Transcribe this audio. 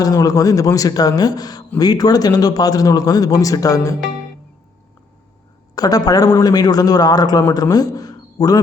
இருந்தவங்களுக்கு வந்து இந்த பூமி செட் ஆகுங்க. வீட்டோட தென்னந்தோப்பு பார்த்துருந்தவங்களுக்கு வந்து இந்த பூமி செட் ஆகுங்க. கரெக்டாக பல்லடம் உடுமலை மெயின் ரோட்லேருந்து ஒரு 6.5 கிலோமீட்டரும், உடுமலை.